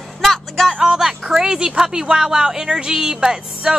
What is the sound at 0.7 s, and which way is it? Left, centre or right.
Speech, centre.